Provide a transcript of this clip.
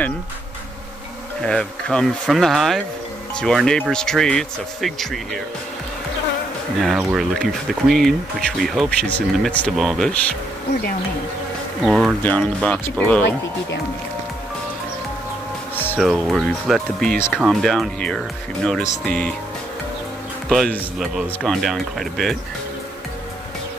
Have come from the hive to our neighbor's tree. It's a fig tree here. Now we're looking for the queen, which we hope she's in the midst of all this. Or down there. Or down in the box below. Likely be down there. So we've let the bees calm down here. If you've noticed, the buzz level has gone down quite a bit.